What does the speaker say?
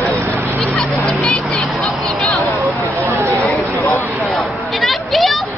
Because it's amazing what we know. And I feel